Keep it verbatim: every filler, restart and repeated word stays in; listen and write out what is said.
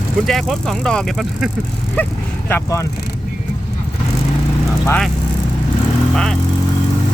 กุญแจครบสองดอกเดี๋ยวแป๊บ จับก่อน อ่ะไป ไป